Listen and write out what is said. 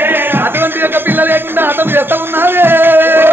అటువంటి యొక్క పిల్ల లేకుండా అతను చేస్తా ఉన్నదే.